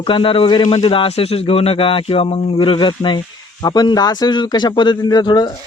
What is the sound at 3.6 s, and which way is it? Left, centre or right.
A man's voice, left.